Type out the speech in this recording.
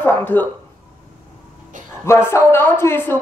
Phạm thượng. Và sau đó Chúa Giêsu.